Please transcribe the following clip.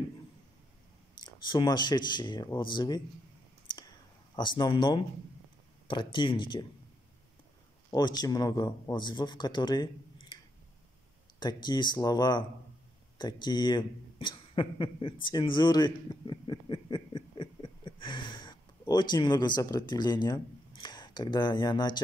Сумасшедшие отзывы. В основном противники. Очень много отзывов, которые такие слова, такие цензуры. Очень много сопротивления. Когда я начал.